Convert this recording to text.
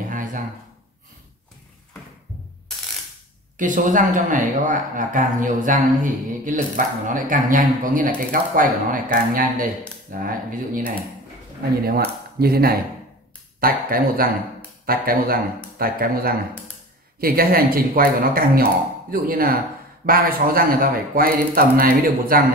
Hai răng. Cái số răng trong này các bạn là càng nhiều răng thì cái lực vặn của nó lại càng nhanh, có nghĩa là cái góc quay của nó lại càng nhanh đây. Đấy, ví dụ như này, các nhìn thấy không ạ? Như thế này, tạch cái một răng này, tạch cái một răng này, tạch cái một răng này. Thì cái hành trình quay của nó càng nhỏ, ví dụ như là 36 răng người ta phải quay đến tầm này mới được một răng.